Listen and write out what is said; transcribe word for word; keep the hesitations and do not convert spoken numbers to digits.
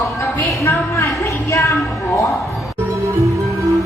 กะปิหน่อไม้คืออีกอย่างโอ้โห